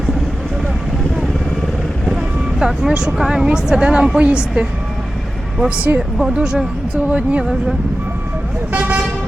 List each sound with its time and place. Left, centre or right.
2.0 s vehicle: centre
3.2 s a woman's voice: centre
5.6 s speech: right
6.3 s speech: centre
7.1 s a woman's voice: right
8.7 s speech: right